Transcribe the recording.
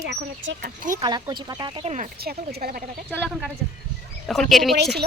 এখন হচ্ছে কাকি কালা কচি পাতাটাকে মাখছে, এখন কচি কলা পাতাটাকে। চলো এখন কাটা যাক। এখন কেটে নিচ্ছে। ছিল।